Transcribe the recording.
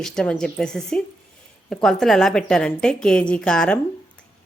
ఇష్టం అని చెప్పేసి కొలతలు ఎలా పెట్టానంటే కేజీ కారం,